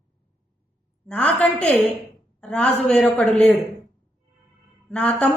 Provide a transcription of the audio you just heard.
నాకంటే రాజు వేరొకడు లేడు. నా.